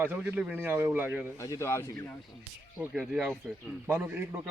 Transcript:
પાછળ કેટલી વીણી આવે એવું લાગે છે? હજી તો આવશે. ઓકે, હજી આવશે. માનો કે એક ડોકા.